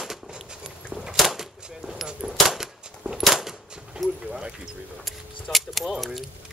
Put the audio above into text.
Mikey's reloading. Just talk to Paul. Oh, really?